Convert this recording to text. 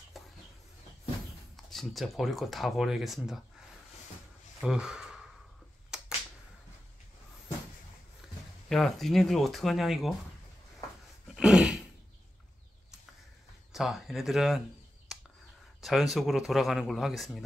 진짜 버릴 거 다 버려야겠습니다. 어휴. 야, 니네들 어떡하냐 이거. 자, 얘네들은 자연 속으로 돌아가는 걸로 하겠습니다.